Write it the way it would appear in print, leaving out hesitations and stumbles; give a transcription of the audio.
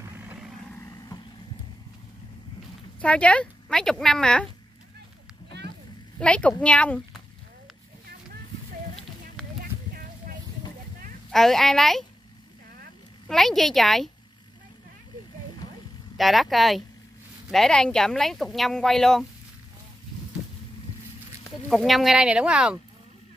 Sao chứ? Mấy chục năm hả? Lấy cục nhông. Ừ, ai lấy? Lấy chi trời? Trời đất ơi. Để đây ăn trộm lấy cục nhông quay luôn. Cục nhông ngay đây này đúng không?